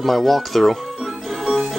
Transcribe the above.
My walkthrough.